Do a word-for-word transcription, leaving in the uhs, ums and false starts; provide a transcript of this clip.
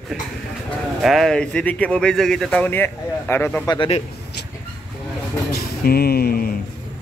Hai, sedikit berbeza kita tahun ni eh. Arwah tempat tak ada. Hmm.